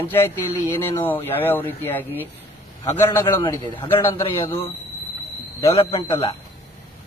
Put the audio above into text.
ಪಂಚಾಯಿತಿಯಲ್ಲಿ ಏನೇನು ಯಾವ್ಯಾವ ರೀತಿಯಾಗಿ ಹಗರಣಗಳು ನಡೀತಿದೆ. ಹಗರಣ ಅಂದ್ರೆ ಅದು ಡೆವಲಪ್ಮೆಂಟ್ ಅಲ್ಲ.